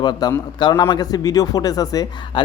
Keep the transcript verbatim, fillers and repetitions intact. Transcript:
পারতাম, কারণ আমার কাছে ভিডিও ফুটেজ আছে। আর।